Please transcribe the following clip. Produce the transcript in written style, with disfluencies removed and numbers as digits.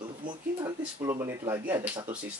Mungkin nanti 10 menit lagi ada satu sistem.